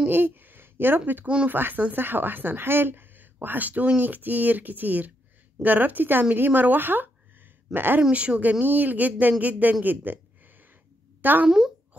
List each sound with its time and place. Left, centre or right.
0.1 s speech: right
1.2 s speech: right
1.5 s speech: right
8.1 s speech: right
11.4 s speech: centre